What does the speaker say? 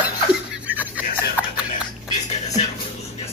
De acero que tener. Disque de acero, pero de.